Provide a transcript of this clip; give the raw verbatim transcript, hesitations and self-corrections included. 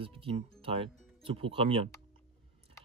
Bedienteil zu programmieren.